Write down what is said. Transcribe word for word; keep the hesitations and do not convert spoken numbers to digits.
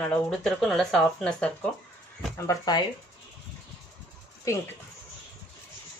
நல்லா உடுத்துறக்கும் நல்லா சாஃப்ட்னஸாக இருக்கும். Number five pink.